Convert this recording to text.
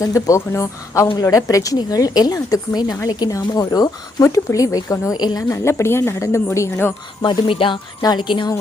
வந்து போகணும். அவங்களோட பிரச்சனைகள் எல்லாத்துக்குமே நாளைக்கு நாம் ஒரு முற்றுப்புள்ளி வைக்கணும். எல்லாம் நல்லபடியாக நடந்து முடியணும். மதுமிதா, நாளைக்கு நான்.